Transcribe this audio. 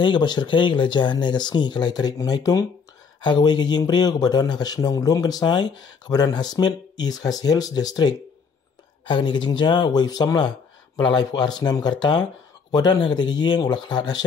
Ka bashirkhei ka la jia hynne ka sngi ka 3 tarik u Naitung ha kawei ka ïing briew kaba don ha ka shnong Lum Kynsai kaba don ha Smit, East Khasi Hills District. Ha kane ka jingjia uwei u samla ba la 32 snem ka rta uba don ha katei ka ïing u la khlad ha.